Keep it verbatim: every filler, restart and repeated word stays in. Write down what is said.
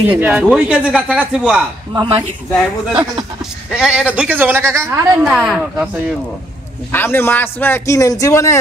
দুই কেজির কাছাকাছি বুয়া। মামা এটা দুই কেজি হবে না কাকা? আরে না, আপনি মাছ কিনেন জীবনে?